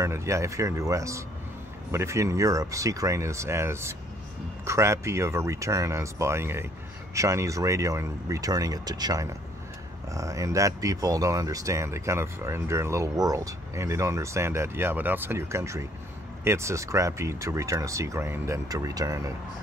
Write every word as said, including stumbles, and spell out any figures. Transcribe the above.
It. Yeah, if you're in the U S. But if you're in Europe, C. Crane is as crappy of a return as buying a Chinese radio and returning it to China. Uh, and that people don't understand. They kind of are in their little world, and they don't understand that, yeah, but outside your country, it's as crappy to return a C. Crane than to return a